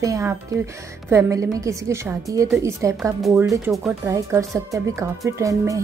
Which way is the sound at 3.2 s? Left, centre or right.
Centre.